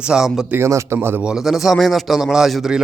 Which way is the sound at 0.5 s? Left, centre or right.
Right.